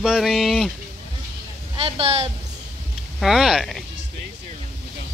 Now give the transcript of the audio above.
Buddy. Hi, Bubs. Hi.